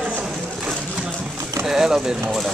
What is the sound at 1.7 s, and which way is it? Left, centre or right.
Speech, centre.